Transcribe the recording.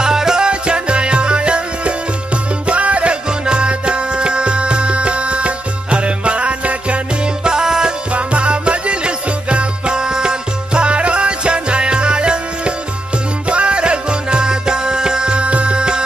روچ نیاین دوار گنادان۔ ارمان کنی باز پما مجلس و گپان، آ روچ نیاین دوار گنادان۔